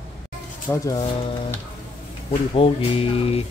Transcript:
가자. 우리 보기.